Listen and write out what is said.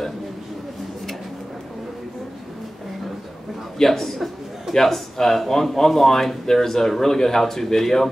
Yes, yes. Online, there is a really good how-to video.